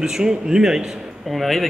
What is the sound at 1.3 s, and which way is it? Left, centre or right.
Speech, centre.